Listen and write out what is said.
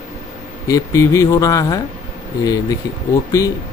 ये PV हो रहा है, ये देखिए OP।